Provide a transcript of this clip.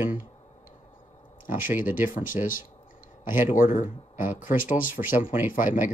I'll show you the differences. I had to order crystals for 7.85 MHz.